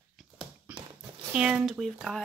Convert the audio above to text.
And we've got